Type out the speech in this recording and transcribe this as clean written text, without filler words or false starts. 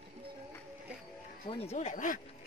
Ôi, nhìn xuống đẹp quá.